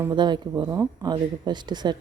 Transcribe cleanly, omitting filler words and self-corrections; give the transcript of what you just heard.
தான் வைக்க போகிறோம். அதுக்கு ஃபஸ்ட்டு.